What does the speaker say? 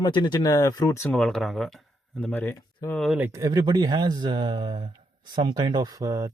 சின்ன சின்ன ஃப்ரூட்ஸுங்க வளர்க்குறாங்க அந்த மாதிரி. So like everybody has some kind of.